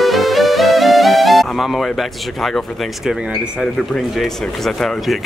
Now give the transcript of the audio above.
I'm on my way back to Chicago for Thanksgiving, and I decided to bring Jason because I thought it would be a